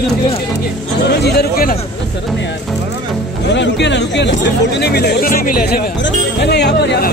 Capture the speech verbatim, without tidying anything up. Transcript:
मनोज इधर रुके ना, रुके ना, रुके ना, फोटो नहीं मिले, फोटो नहीं मिले, नहीं नहीं यहाँ पर, यहाँ।